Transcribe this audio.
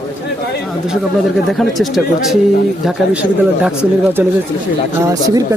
দর্শক, আপনাদেরকে দেখানোর চেষ্টা করছি ঢাকা বিশ্ববিদ্যালয়ের ডাকসু নির্বাচনের শিবির।